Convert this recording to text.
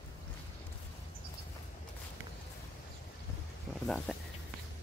Guardate.